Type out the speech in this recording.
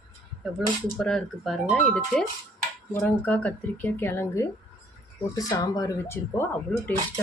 எவ்வளோ சூப்பராக இருக்குது பாருங்கள். இதுக்கு முருங்கைக்காய், கத்திரிக்காய், கிழங்கு போட்டு சாம்பார் வச்சுருக்கோம். அவ்வளோ டேஸ்ட்டாக.